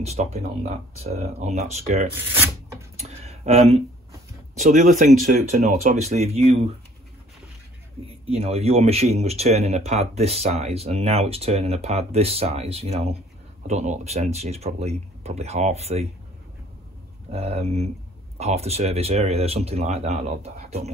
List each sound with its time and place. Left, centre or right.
0.0 s speech: right
2.1 s speech: centre
3.0 s speech: right
8.3 s speech: right
17.3 s speech: right